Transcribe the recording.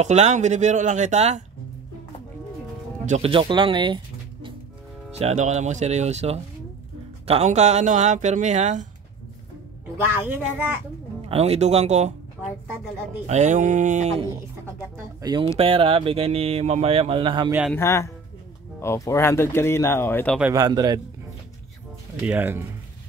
Joke lang, binibiro lang kita. Joke-joke lang eh. Masyado ka namang seryoso. Kaong ka ano ha, permi ha. Dugagi na na. Anong idugang ko? Kwarta dala di. Ay, Isa kagato. Yung pera, bigay ni Mama Mariam Alnaham yan ha. O, 400 kanina. O, ito 500. Ayan.